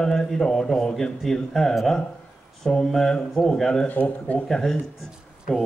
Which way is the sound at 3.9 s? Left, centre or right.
Left.